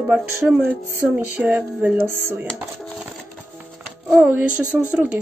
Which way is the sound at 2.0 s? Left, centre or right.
Right.